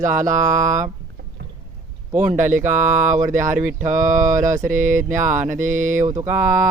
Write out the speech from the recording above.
झाला. पुंडलिका वरदे हरी विठ्ठल, श्री ज्ञानदेव तुका.